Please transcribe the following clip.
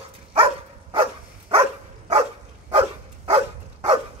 (no speech)